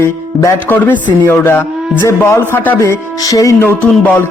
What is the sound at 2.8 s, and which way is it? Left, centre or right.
Music, left.